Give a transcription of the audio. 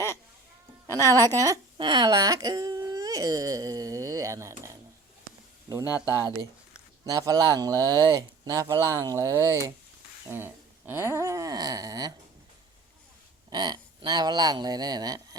น่ารักนะน่ารักเอ้ยเออเอออันนั้น ดูหน้าตาดิ หน้าฝรั่งเลย หน้าฝรั่งเลย อ่า หน้าฝรั่งเลยเนี่ยนะ